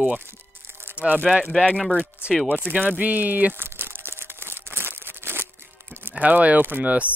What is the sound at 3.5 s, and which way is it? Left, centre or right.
Crumpling, right.